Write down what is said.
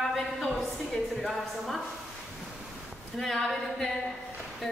Beraberinde o riski getiriyor her zaman. Beraberinde.